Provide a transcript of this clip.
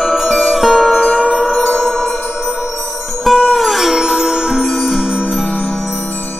(no speech)